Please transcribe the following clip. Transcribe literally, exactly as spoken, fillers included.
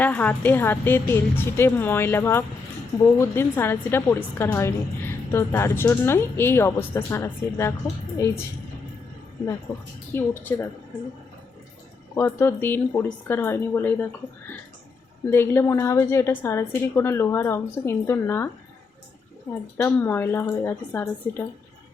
হাতে হাতে তেল ছিটে ময়লা ভাব, বহুত দিন সাঁড়াশিটা পরিষ্কার হয়নি, তো তার জন্যই এই অবস্থা সাঁড়াশির। দেখো এই যে দেখো কি উঠছে, দেখো খালি কত দিন পরিষ্কার হয়নি বলেই। দেখো দেখলে মনে হবে যে এটা সাঁড়াশিরই কোনো লোহার অংশ, কিন্তু না, একদম ময়লা হয়ে গেছে সাঁড়াশিটা।